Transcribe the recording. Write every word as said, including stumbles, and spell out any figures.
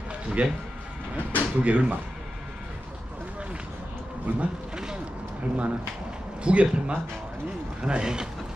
두 개? 두 개 얼마? 얼마? 팔만 원. 두 개 팔만? 아니. 하나에.